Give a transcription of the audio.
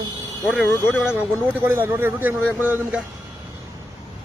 ನೋಡ್ರಿ, ಡ್ಯೂಟಿ ಒಳಗೆ ಒಂದು ಡ್ಯೂಟಿಗಳಿಲ್ಲ ನೋಡ್ರಿ. ಡ್ಯೂಟಿ ನೋಡಿ ಹೆಂಗ್ ಮಾಡಿದೆ ನಿಮ್ಗೆ.